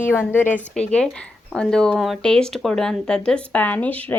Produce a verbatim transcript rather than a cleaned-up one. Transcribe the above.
ಈ ಒಂದು ರೆಸಿಪಿಗೆ ಒಂದು ಟೇಸ್ಟ್ ಕೊಡುವಂಥದ್ದು ಸ್ಪ್ಯಾನಿಷ್.